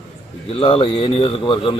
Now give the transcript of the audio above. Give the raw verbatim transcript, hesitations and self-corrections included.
ఈ జిల్లాలో ఏ నియోజకవర్గంలో.